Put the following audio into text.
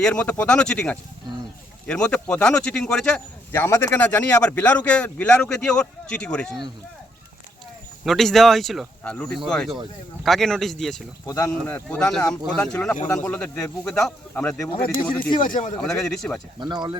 এর মধ্যে প্রধানও চিটিং আছে, এর মধ্যে প্রধানও চিটিং করেছে যে আমাদেরকে না জানিয়ে আবার বিলারুকে দিয়ে ওর চিঠি করেছে। নোটিশ দেওয়া হয়েছিল? হ্যাঁ, নোটিশ দেওয়া হয়েছে। কাকে নোটিশ দিয়েছিল? প্রধান ছিল না, প্রধান বললো যে দেবুকে দাও, আমরা দেবুকে রীতিমতো দিয়েছি, আমাদের কাছে রিসিভ আছে। মানে অলরেডি।